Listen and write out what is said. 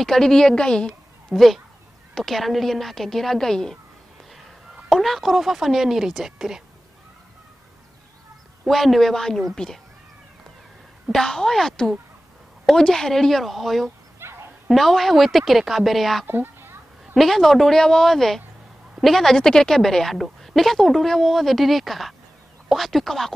Ndaikaririe Ngai thĩ, tũkĩaranĩria nake, ngĩra Ngai, onakorwo baba nĩ ani rejectire, we nĩwe wanyũmbire, ndahoya tu ũnjehererie roho ũyũ na ũhe gwĩtĩkĩrĩka mbere yaku, nĩgetha ũndũ ũrĩa wothe, nĩgetha njĩtĩkĩrĩke mbere ya andũ, nĩgetha ũndũ ũrĩa wothe ndĩrĩkaga ũgatuĩka wa.